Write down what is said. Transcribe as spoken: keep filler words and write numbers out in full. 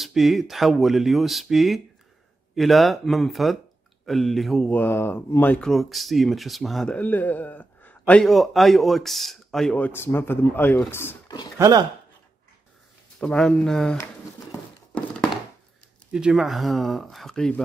B، تحول ال USB إلى منفذ اللي هو micro X D، ما اسمه هذا، اي أو اي أو إكس، اي أو إكس، منفذ AUX. هلا طبعا يجي معها حقيبة.